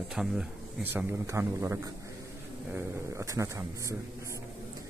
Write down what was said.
Tanrı, insanların tanrı olarak Atina tanrısı.